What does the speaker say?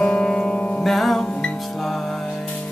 Mountains fly.